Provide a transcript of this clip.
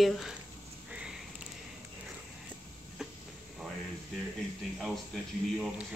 All right, is there anything else that you need, officer?